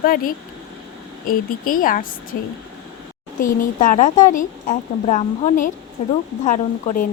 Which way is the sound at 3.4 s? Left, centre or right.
Left.